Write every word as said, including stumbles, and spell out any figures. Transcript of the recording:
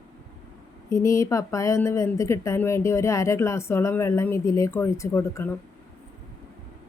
ഇനി ഈ പപ്പായ ഒന്ന് വെന്ത് കിട്ടാൻ വേണ്ടി ഒരു അര ഗ്ലാസോളം വെള്ളം ഇതിലേക്ക് ഒഴിച്ച് കൊടുക്കണം.